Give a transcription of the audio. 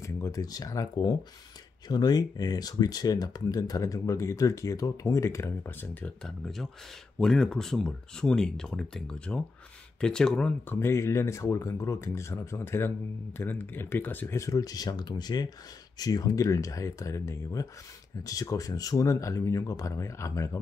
경과되지 않았고 현의 소비처에 납품된 다른 증발기 8기에도 동일의 결함이 발생되었다는 거죠. 원인은 불순물, 수은이 이제 혼입된 거죠. 대책으로는 금해 일련의 사고를 근거로 경제산업성은 해당되는 LP가스 회수를 지시한 그 동시에 주의 환기를 이제 하였다 이런 얘기고요. 지식과 옵션 수은은 알루미늄과 반응하여 아말감.